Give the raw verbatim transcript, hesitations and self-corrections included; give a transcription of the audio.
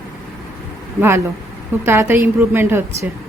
ভালো, খুব তাড়াতাড়ি ইমপ্রুভমেন্ট হচ্ছে।